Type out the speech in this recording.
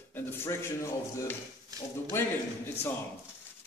and the friction of the wagon it's on.